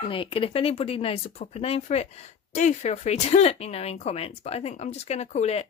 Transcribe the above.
And if anybody knows the proper name for it, do feel free to let me know in comments. But I think I'm just going to call it